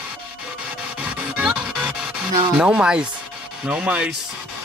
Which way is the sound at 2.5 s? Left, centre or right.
Centre.